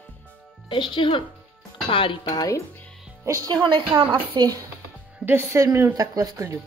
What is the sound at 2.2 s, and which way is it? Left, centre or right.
Speech, left.